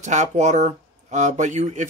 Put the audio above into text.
Tap water, but if